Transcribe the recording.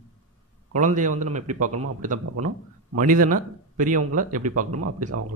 குழந்தைய வந்து நம்ம எப்படி பார்க்கணுமோ அப்படி தான் பார்க்கணும். மனிதனை பெரியவங்களை எப்படி பார்க்கணுமோ அப்படி தான் அவங்கள.